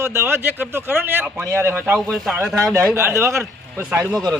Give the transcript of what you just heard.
દવા જે કરતો કરો ને યાર. પણ યાર હટાવવું પડે, તારે થાય ડાયરેક્ટ. આ દવા કર. પણ સાઈડમાં કરો.